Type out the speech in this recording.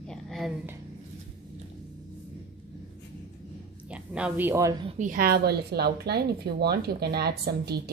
Yeah, and yeah, now we have a little outline. If you want, you can add some detail.